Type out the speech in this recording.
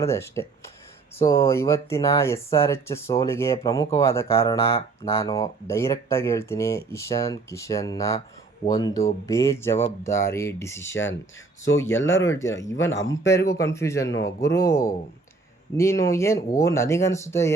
ಅಷ್ಟೇ. ಸೊ ಇವತ್ತಿನ SRH ಸೋಲಿಗೆ ಪ್ರಮುಖವಾದ ಕಾರಣ ನಾನು ಡೈರೆಕ್ಟಾಗಿ ಹೇಳ್ತೀನಿ, ಇಶಾನ್ ಕಿಶನ್ನ ಒಂದು ಬೇಜವಾಬ್ದಾರಿ ಡಿಸಿಷನ್. ಸೊ ಎಲ್ಲರೂ ಹೇಳ್ತೀರ, ಈವನ್ ಅಂಪೈರ್ಗೂ ಕನ್ಫ್ಯೂಷನ್ನು, ಗುರು ನೀನು ಏನು ನನಗನ್ಸುತ್ತೆ.